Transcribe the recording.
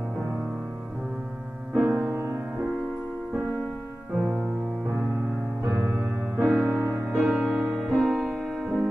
(no speech)